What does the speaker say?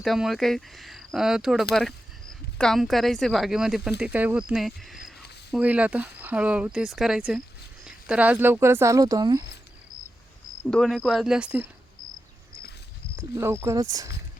त्यामुळे काही थोडंफार काम करायचं आहे बागेमध्ये, पण ते काही होत नाही. होईल आता हळूहळू, तेच करायचं आहे. तर आज लवकरच आलो होतो आम्ही, 2-1 वाजले असतील, लवकरच.